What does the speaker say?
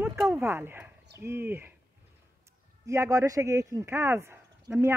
Muito Calvália. E agora eu cheguei aqui em casa, na minha